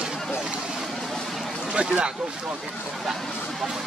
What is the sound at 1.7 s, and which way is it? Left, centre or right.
Speech, right.